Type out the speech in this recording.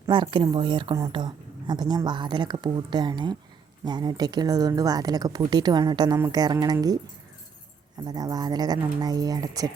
വർക്കിനും പോയി ഇറക്കണം കേട്ടോ. അപ്പം ഞാൻ വാതിലൊക്കെ പൂട്ടുകയാണ്. ഞാൻ ഒറ്റയ്ക്കുള്ളത് കൊണ്ട് വാതിലൊക്കെ പൂട്ടിയിട്ട് വേണം കേട്ടോ നമുക്ക് ഇറങ്ങണമെങ്കിൽ. അപ്പോൾ അതാ വാതിലൊക്കെ നന്നായി അടച്ചിട്ട്.